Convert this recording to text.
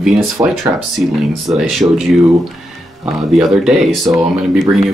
Venus flytrap seedlings that I showed you the other day. So I'm going to be bringing you